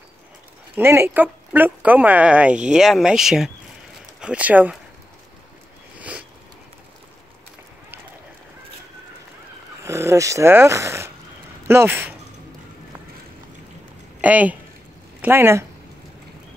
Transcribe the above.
Nee, nee, kom, Blue, kom maar. Ja, meisje. Goed zo. Rustig. Lof. Hé, kleine.